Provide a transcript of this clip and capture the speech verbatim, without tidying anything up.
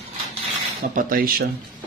Mapatay siya.